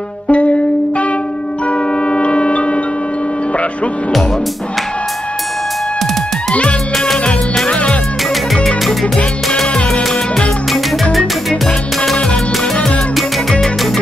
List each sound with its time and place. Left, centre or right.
0.3 s music: left
7.6 s music: left
9.8 s music: left
10.7 s music: centre